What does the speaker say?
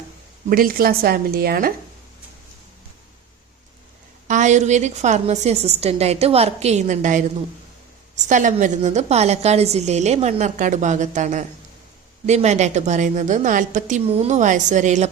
Middle class ഫാമിലിയാണ്. Ayurvedic pharmacy അസിസ്റ്റന്റായിട്ട് work ചെയ്യുന്നുണ്ടായിരുന്നു. സ്ഥലം വരുന്നത് പാലക്കാട് ജില്ലയിലെ മണ്ണാർക്കാട് ഭാഗത്താണ്. ഡിമാൻഡായിട്ട് പറയുന്നത് 43 വയസ്സ് വരെയുള്ള.